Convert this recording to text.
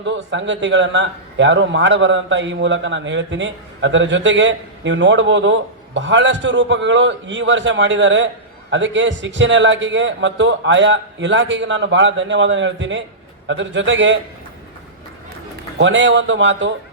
ಸಂಗತಿಗಳನ್ನ ಯಾರೂ ಮಾಡಬಾರದಂತ ಈ ಮೂಲಕ ನಾನು ಹೇಳ್ತೀನಿ. ಅದರ ಜೊತೆಗೆ ನೀವು ನೋಡ್ಬೋದು, ಬಹಳಷ್ಟು ರೂಪಕಗಳು ಈ ವರ್ಷ ಮಾಡಿದ್ದಾರೆ. ಅದಕ್ಕೆ ಶಿಕ್ಷಣ ಇಲಾಖೆಗೆ ಮತ್ತು ಆಯಾ ಇಲಾಖೆಗೆ ನಾನು ಬಹಳ ಧನ್ಯವಾದ ಹೇಳ್ತೀನಿ. ಅದರ ಜೊತೆಗೆ ಕೊನೆಯ ಒಂದು ಮಾತು.